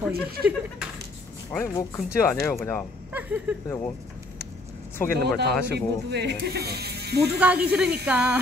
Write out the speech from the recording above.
거의. 아니 뭐 금지 아니에요. 그냥 뭐 속 있는 말 다 하시고. 모두가 하기 싫으니까.